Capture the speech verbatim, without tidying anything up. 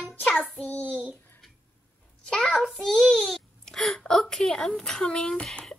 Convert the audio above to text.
Chelsea. Chelsea. Okay, I'm coming.